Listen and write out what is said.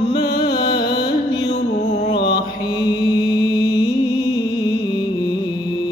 الرحمن الرحيم.